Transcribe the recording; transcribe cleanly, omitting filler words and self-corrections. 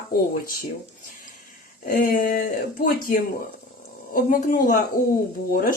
Овочів. Потім обмакнула у борошно.